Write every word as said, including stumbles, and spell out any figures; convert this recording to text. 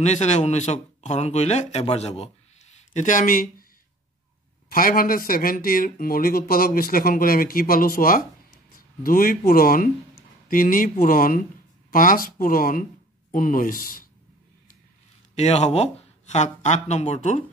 ঊনৈছেৰে ঊনৈছক হৰণ কৰিলে এবাৰ যাব। এতিয়া আমি ফাইভ হাণ্ড্ৰেড ছেভেণ্টিৰ মৌলিক উৎপাদক বিশ্লেষণ কৰি আমি কি পালোঁ চোৱা, দুই পূৰণ তিনি পূৰণ পাঁচ পূৰণ ঊনৈছ। এয়া হ'ব সাত আঠ নম্বৰটোৰ।